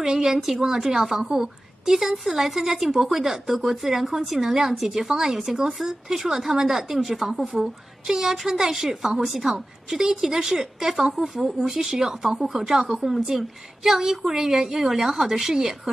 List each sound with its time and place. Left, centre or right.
0.0 s a woman's voice: centre